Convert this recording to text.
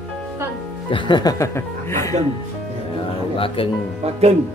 Cưng. Ba cưng. Ba cưng. Ba cưng.